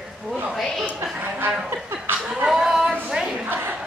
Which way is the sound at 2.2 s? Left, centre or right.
Centre.